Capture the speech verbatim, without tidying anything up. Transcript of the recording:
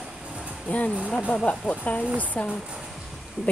Yan, bababa po tayo sa